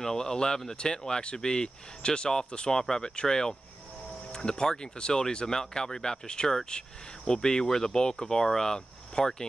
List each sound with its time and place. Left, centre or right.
0.0 s speech: left